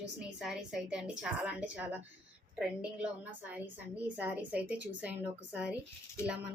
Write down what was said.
చూసిన ఈ శారీస్ అయితే అండి చాలా అంటే చాలా ట్రెండింగ్లో ఉన్న శారీస్ అండి. ఈ శారీస్ అయితే చూసేయండి ఒకసారి. ఇలా.